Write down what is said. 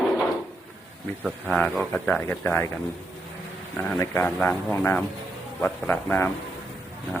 มีศรัทธาก็กระจายกระจายกัน นะในการล้างห้องน้ำ วัดปากน้ำ นะ